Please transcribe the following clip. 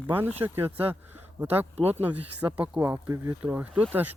Баночок і оце отак плотно їх запакував півлітрових. Тут аж.